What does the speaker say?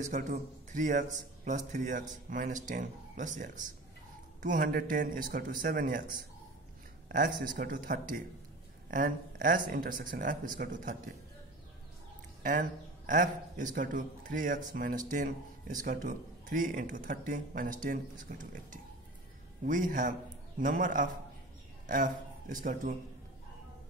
Is equal to 3x plus 3x minus 10 plus x. 210 is equal to 7x, x is equal to 30, and S intersection F is equal to 30, and F is equal to 3x minus 10 is equal to 3 into 30 minus 10 is equal to 80. We have number of F is equal to